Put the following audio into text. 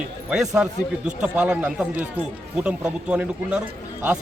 వైఎస్ఆర్సీపీ దుష్ట పాలనను అంతం చేస్తూ కూటమి ప్రభుత్వాన్ని ఎన్నుకున్నారు. ఆ.